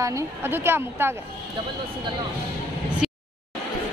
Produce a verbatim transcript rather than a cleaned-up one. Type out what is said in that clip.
ꯌꯥꯅꯤ ꯑꯗꯨ ꯀꯌꯥꯃꯨꯛ ꯇꯥꯒꯦ? ꯗꯕꯜ ꯂꯣ ꯁꯤꯡꯒꯜ ꯂꯣ?